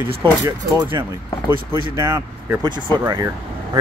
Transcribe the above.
Just pull it gently. Push it down. Here, put your foot right here.